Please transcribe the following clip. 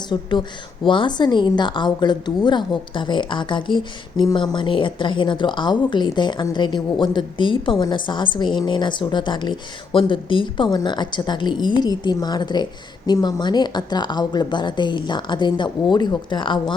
ಸುಟ್ಟು ವಾಸನೆಯಿಂದ ಹಾವುಗಳು ದೂರ ಹೋಗ್ತವೆ. ಹಾಗಾಗಿ ನಿಮ್ಮ ಮನೆ ಹತ್ರ ಏನಾದರೂ ಹಾವುಗಳಿದೆ ಅಂದರೆ ನೀವು ಒಂದು ದೀಪವನ್ನು, ಸಾಸಿವೆ ಎಣ್ಣೆನ ಸುಡೋದಾಗಲಿ, ಒಂದು ದೀಪವನ್ನು ಹಚ್ಚೋದಾಗಲಿ ಈ ರೀತಿ ಮಾಡಿದ್ರೆ ನಿಮ್ಮ ಮನೆ ಹತ್ರ ಹಾವುಗಳು ಬರೋದೇ ಇಲ್ಲ, ಅದರಿಂದ ಓಡಿ ಹೋಗ್ತವೆ. ಆ.